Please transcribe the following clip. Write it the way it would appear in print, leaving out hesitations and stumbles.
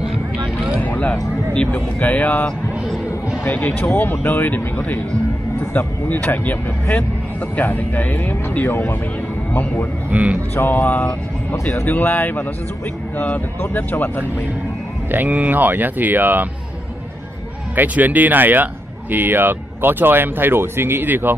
Thì mình mong muốn là tìm được một cái chỗ, một nơi để mình có thể thực tập cũng như trải nghiệm được hết tất cả những cái điều mà mình mong muốn cho có thể là tương lai, và nó sẽ giúp ích được tốt nhất cho bản thân mình. Thì anh hỏi nhá, thì cái chuyến đi này á thì có cho em thay đổi suy nghĩ gì không?